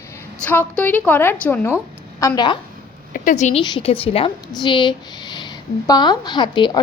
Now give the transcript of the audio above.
ছক তৈরি করার জন্য আমরা একটা জিনিস শিখেছিলাম যে বাম হাতে।